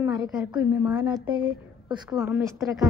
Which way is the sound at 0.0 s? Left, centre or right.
Centre.